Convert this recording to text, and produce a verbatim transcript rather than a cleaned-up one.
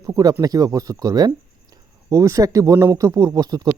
পুকুর আপনি কীভাবে প্রস্তুত করবেন? অবশ্যই একটি বন্যামুক্ত পুকুর প্রস্তুত করতে।